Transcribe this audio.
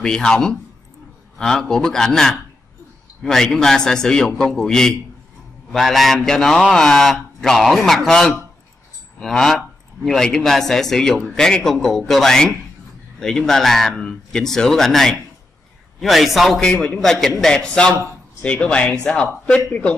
Bị hỏng của bức ảnh nè. Như vậy chúng ta sẽ sử dụng công cụ gì và làm cho nó rõ cái mặt hơn. Đó. Như vậy chúng ta sẽ sử dụng các cái công cụ cơ bản để chúng ta làm chỉnh sửa bức ảnh này. Như vậy sau khi mà chúng ta chỉnh đẹp xong thì các bạn sẽ học tiếp cái công.